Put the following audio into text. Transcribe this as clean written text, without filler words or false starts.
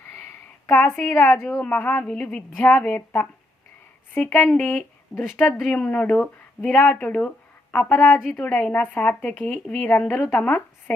కాశీరాజు మహా విలువిద్యావేత్త. శిఖండి, ధృష్టద్యుమ్నుడు, విరాటుడు, అపరాజితుడైన సాత్యకి వీరందరూ తమ.